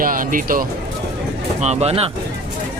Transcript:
Yan, dito. Mahaba na.